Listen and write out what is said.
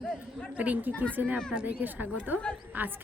রিঙ্কি কিচেনে আপনাদেরকে স্বাগত। আজকে।